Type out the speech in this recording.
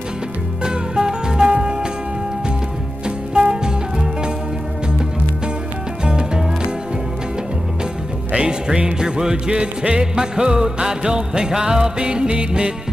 Hey stranger, would you take my coat? I don't think I'll be needing it.